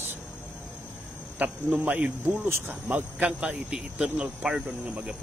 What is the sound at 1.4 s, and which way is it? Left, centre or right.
Speech, right.